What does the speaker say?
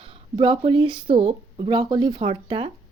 Broccoli soup, broccoli ভর্তা।